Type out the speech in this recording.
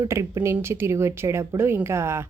Trip నుంచి తిరిగి వచ్చేటప్పుడు ఇంకా.